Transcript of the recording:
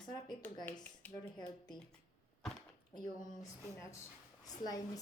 Sarap ito, guys. Very healthy. Yung spinach, slimy.